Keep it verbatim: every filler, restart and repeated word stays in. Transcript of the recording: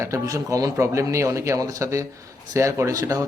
একটা ভীষণ common problem নিয়ে অনেকে আমাদের সাথে শেয়ার করে, সেটা হচ্ছে।